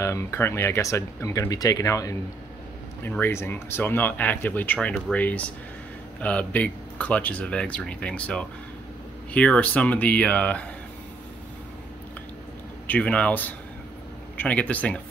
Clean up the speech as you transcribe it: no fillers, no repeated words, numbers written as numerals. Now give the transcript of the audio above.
Currently, I guess I'm going to be taking out and raising. So I'm not actively trying to raise big clutches of eggs or anything. So here are some of the juveniles. I'm trying to get this thing to